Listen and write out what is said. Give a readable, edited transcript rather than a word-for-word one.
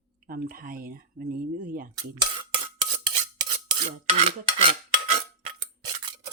ตำไทยนะ วันนี้แม่อุ้ยอยากกิน อยากกินก็จัด